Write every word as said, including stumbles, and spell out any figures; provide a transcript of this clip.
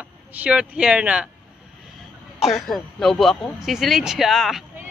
Short hair na. Naubo ako. Sisi Lydia.